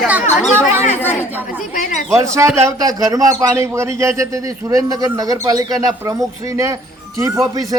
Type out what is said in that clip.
વરસાદ આવતા ઘરમાં પાણી ભરી જાય છે. તેથી સુરેન્દ્રનગર નગરપાલિકાના પ્રમુખશ્રીને, ચીફ ઓફિસર.